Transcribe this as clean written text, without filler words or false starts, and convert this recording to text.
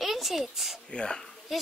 In zit. Ja.